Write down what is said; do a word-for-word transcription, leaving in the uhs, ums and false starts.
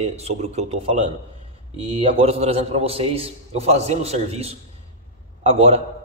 Sobre o que eu tô falando. E agora eu tô trazendo para vocês, eu fazendo o serviço agora.